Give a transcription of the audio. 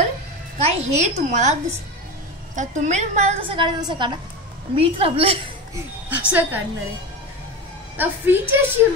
काय हे तुम्हाला दिस. तर तुम्ही मला जसं काढा तसं काढा, मी तर आपलं असं काढणार आहे. तर फीचर्सची.